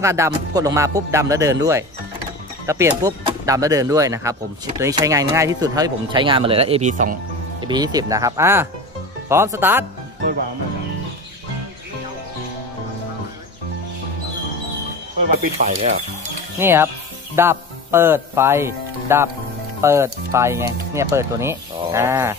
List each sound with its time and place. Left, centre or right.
0.0 s speech: centre
7.6 s speech: centre
15.6 s speech: right
16.5 s speech: centre